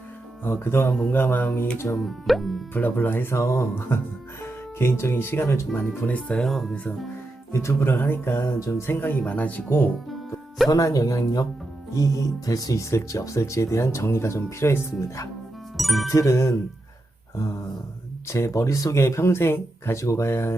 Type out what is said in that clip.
그동안 몸과 마음이 좀 블라블라해서 개인적인 시간을 좀 많이 보냈어요. 그래서 유튜브를 하니까 좀 생각이 많아지고 선한 영향력이 될 수 있을지 없을지에 대한 정리가 좀 필요했습니다. 이틀은 제 머릿속에 평생 가지고 가야